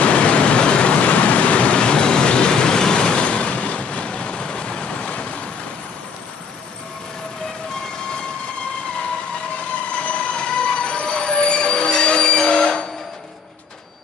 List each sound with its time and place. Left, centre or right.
0.0 s vehicle: left
9.9 s train: left